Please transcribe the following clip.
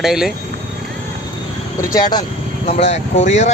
കടയിൽ ഒരു ചേട്ടൻ നമ്മളെ കൊറിയർ.